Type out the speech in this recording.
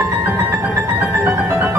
(no speech)